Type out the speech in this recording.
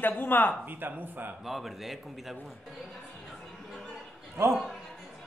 Vitakuma. Vitamufa. Vamos a perder con Vitakuma. ¡Oh!